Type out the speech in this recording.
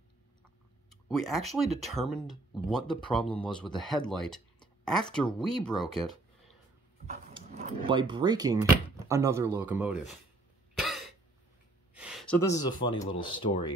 We actually determined what the problem was with the headlight after we broke it by breaking another locomotive. So this is a funny little story.